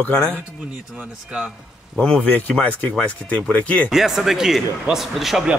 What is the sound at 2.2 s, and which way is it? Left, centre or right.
Speech, left.